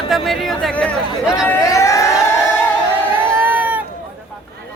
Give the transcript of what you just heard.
মেরিও দেখা।